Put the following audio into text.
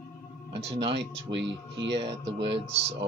And tonight we hear the words